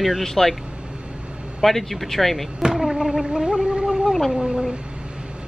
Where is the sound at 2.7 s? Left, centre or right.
Centre.